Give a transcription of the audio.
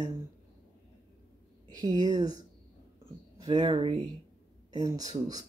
And he is very into